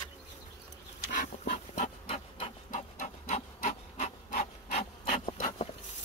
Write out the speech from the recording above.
(no speech)